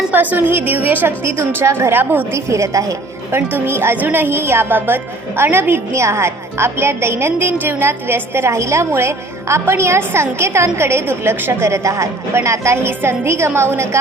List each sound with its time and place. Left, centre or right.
0.1 s a woman's voice: right
2.5 s a woman's voice: right